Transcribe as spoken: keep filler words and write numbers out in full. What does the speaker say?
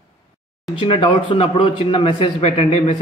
చిన్న చిన్న డౌట్స్ ఉన్నప్పుడు చిన్న మెసేజ్ పెట్టండి. మెసేజ్.